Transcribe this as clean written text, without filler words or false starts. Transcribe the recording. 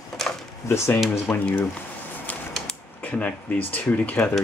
The same as when you connect these two together.